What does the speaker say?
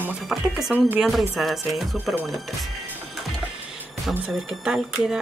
Aparte que son bien rizadas, se ven súper bonitas. Vamos a ver qué tal queda.